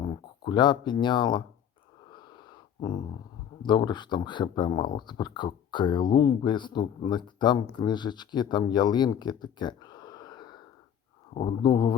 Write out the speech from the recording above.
Кукуля підняла. Добре, що там ХП мало. Тепер Кайлум виснув, там книжечки, там ялинки таке. Одного.